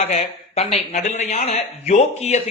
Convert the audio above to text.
தன்னை நடுநிலையான யோக்கிய.